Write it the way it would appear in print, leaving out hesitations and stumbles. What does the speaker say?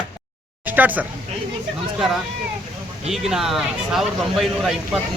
Start sir. ನಮಸ್ಕಾರ. ಈಗಿನ 1923.